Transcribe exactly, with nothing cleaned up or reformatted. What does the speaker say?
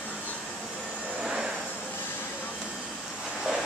(no speech)